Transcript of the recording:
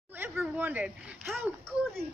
You ever wondered how good